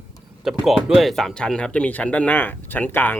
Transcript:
จะประกอบด้วย 3 ชั้นครับ จะมีชั้นด้านหน้า ชั้นกลาง